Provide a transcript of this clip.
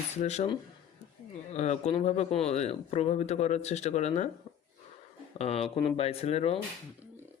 বিশ্লেষণ কোনোভাবে কোনো প্রভাবিত করার চেষ্টা করে না, কোনো বাইসেলেরও।